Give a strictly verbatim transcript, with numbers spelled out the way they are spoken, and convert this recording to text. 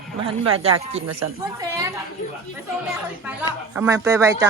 มาหันบาอยากกินมาสั่น ทำไมไปไวจัง?